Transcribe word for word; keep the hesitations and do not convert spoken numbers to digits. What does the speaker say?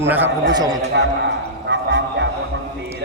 นะครับคุณผู้ชม นะครับน้องๆจากคนบางสี